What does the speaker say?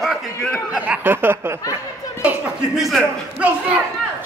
He said, no smoke.